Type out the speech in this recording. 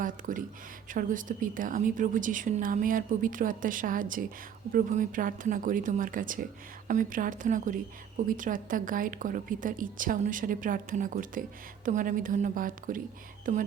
করি। স্বর্গস্থ পিতা, আমি প্রভু যিশুর নামে আর পবিত্র আত্মার সাহায্যে ও প্রভু আমি প্রার্থনা করি তোমার কাছে। আমি প্রার্থনা করি পবিত্র আত্মা গাইড করো পিতার ইচ্ছা অনুসারে প্রার্থনা করতে। তোমার আমি ধন্যবাদ করি। তোমার।